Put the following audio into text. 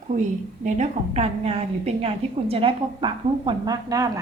คุยในเรื่องของการงานหรือเป็นงานที่คุณจะได้พบปะผู้คนมากหน้าหลาย